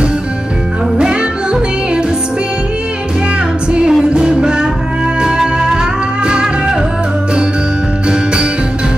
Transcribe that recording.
I ramble in the speed down to the bottom.